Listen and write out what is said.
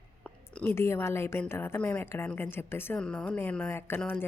ఇది వాళ్ళు అయిపోయిన తర్వాత మేము ఎక్కడానికి అని చెప్పేసి ఉన్నాం. నేను ఎక్కను అని.